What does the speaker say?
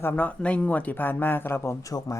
ครับเนาะในงวดที่ผ่านมาครับผมโชคหมา